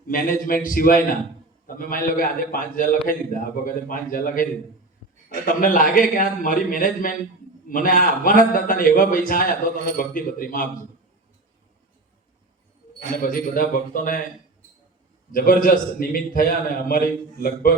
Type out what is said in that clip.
Management સિવાયના. તમે માની લો કે આજે 5,000 લખાઈ દીધા, આ વખતે 5,000 લખાઈ દીધા, હવે તમને લાગે કે આ મારી મેનેજમેન્ટ મને આ આવવાના જ નતા ને એવા પૈસા આવ્યા, તો તમે ભક્તિપત્રીમાં આપજો. અને પછી બધા ભક્તોને જબરજસ્ત નિમિત્ત થયા અને અમારી લગભગ.